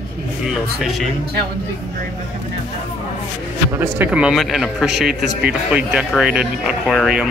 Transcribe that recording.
Little fishy. That one's big and green by coming out that far. Let us take a moment and appreciate this beautifully decorated aquarium.